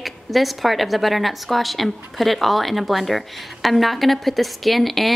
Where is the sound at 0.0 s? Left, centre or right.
Centre.